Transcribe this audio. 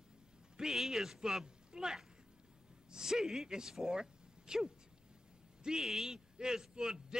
B is for blech. C is for cute. D is for